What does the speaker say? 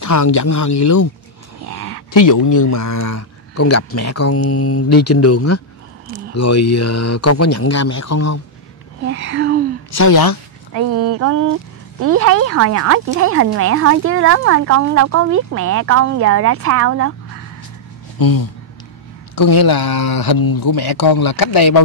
Hờn giận hờn gì luôn. Dạ. Thí dụ như mà con gặp mẹ con đi trên đường á, rồi con có nhận ra mẹ con không? Dạ không. Sao vậy? Tại vì con chỉ thấy hồi nhỏ chỉ thấy hình mẹ thôi, chứ lớn lên con đâu có biết mẹ con giờ ra sao đâu. Ừ. Có nghĩa là hình của mẹ con là cách đây bao